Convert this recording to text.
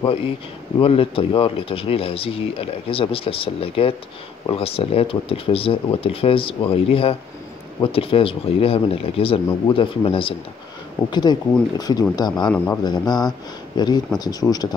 يولد تيار لتشغيل هذه الأجهزة مثل الثلاجات والغسالات والتلفاز وغيرها من الأجهزة الموجودة في منازلنا. وبكده يكون الفيديو انتهى معانا النهارده يا جماعة. يا ريت ما تنسوش.